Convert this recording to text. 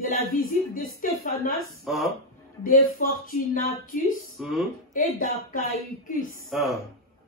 De la visite de Stéphanas, de Fortunatus et d'Achaïcus.